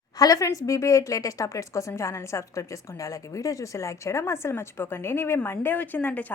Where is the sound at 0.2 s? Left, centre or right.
Left.